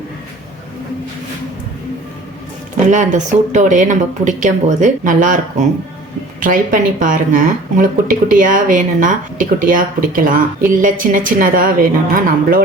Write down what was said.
நல்லா அந்த சூட்டோடையே நம்ம பிடிக்கும் போது நல்லாயிருக்கும். ட்ரை பண்ணி பாருங்கள். உங்களுக்கு குட்டி குட்டியாக வேணும்னா குட்டி குட்டியாக பிடிக்கலாம். இல்லை சின்ன சின்னதாக வேணும்னா நம்மளோட.